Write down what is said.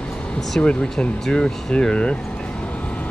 Let's see what we can do here.